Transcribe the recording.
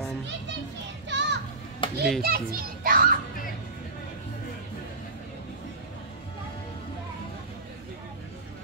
Griffin.